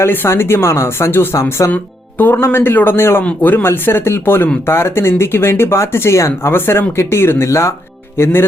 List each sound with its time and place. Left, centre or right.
0.0 s speech: left
1.7 s speech: left